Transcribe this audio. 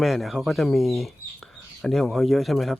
แม่เนี่ยเขาก็จะมี อันนี้ของเขาเยอะใช่ไหมครับ